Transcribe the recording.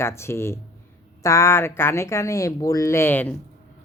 কাছে। তার কানে কানে বললেন।